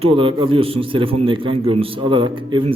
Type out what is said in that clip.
Olarak alıyorsunuz, telefonun ekran görüntüsü alarak evinize.